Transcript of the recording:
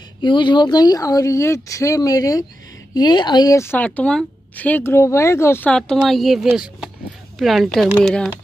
Use हो गई। और ये 6 मेरे, ये और ये 7वां, 6 ग्रो बैग और 7वां ये वेस्ट प्लांटर मेरा।